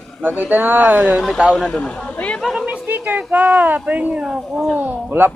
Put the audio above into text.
Nakita na, may tao na doon. Kuya, baka may sticker ka. Pahingi ako. Wala.